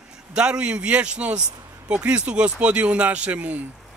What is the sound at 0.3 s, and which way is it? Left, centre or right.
A man's voice, centre.